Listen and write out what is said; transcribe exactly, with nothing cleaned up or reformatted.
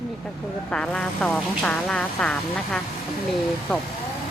นี่ก็คือศาลาสองศาลาสามนะคะ มีศพ